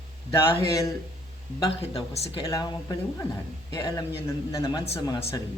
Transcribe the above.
Dahil, bakit daw kasi kailangan magpaliwanag? Eh alam niyo na naman sa mga sarili.